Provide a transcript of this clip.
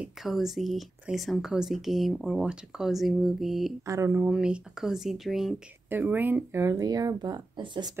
Cozy, play some cozy game or watch a cozy movie. I don't know, make a cozy drink. It rained earlier, but it's a